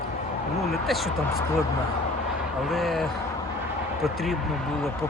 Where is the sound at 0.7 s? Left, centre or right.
Centre.